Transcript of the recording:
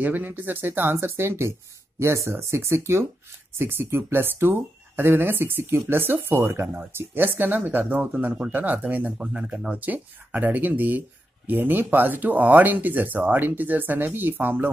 Even integers అయితే answers ఏంటి? Yes, 6q, 6q plus 2, అదేవిధంగా 6q plus 4 కన్నా వచ్చి. ఎస్ కన్నా మీకు అర్థమవుతుంది అనుకుంటాను, అర్థమైంది అనుకుంటున్నాను కన్నా వచ్చి. అది అడిగింది any positive odd integers. Odd integers అనేవి ఈ ఫామ్లో.